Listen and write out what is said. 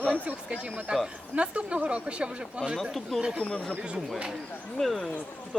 Ланцюг, скажімо так. Так. Наступного року що вже А плануєте? наступного року ми вже подумаємо. Ми